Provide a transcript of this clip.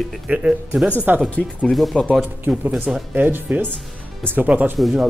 Que dessa estátua aqui, que inclusive é o protótipo que o professor Ed fez, esse aqui é o protótipo original.